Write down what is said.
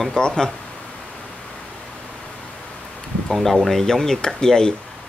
Bấm code ha. Còn đầu này giống như cắt dây.